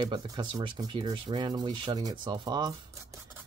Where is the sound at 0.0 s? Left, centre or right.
Centre.